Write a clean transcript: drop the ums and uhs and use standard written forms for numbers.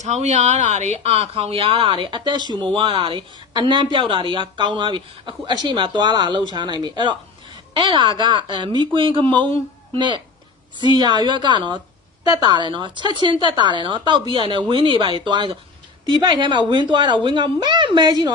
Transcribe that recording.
ချောင်းရားတာတွေအာခေါင်ရားတာတွေအသက်ရှူမဝတာတွေအနံ့ပြောက်တာတွေကကောင်းသွားပြီ။အခုအရှိမသွားလာလှုပ်ရှားနိုင်ပြီ။အဲ့တော့အဲ့ဒါကမီကွင်းကမုံနဲ့ဇီယာရွက်ကနော်တက်တာတယ်နော်ချက်ချင်းတက်တာတယ်နော်တောက်ပြီးရတယ်ဝင်းနေပါလေသွားဆိုဒီပိုက်ထဲမှာဝင်းသွားတာဝင်းကမဲမဲကြီးနော်။